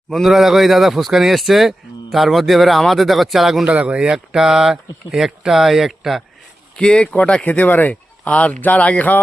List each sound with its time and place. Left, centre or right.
0.1 s speech: centre
3.7 s speech: centre
6.7 s speech: centre